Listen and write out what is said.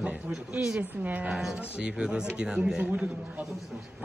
いいですね。はい、シーフード好きなんで。